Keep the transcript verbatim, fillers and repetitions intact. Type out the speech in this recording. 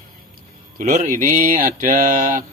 Dulur, ini ada.